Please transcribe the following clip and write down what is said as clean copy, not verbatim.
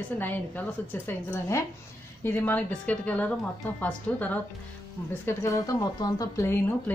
9 colours వచ్చేసాయి ఇందులోనే. ఇది మనకి బిస్కెట్ కలర్ మొత్తం ఫస్ట్, తర్వాత బిస్కెట్ కలర్తో మొత్తం అంతా ప్లెయిన్.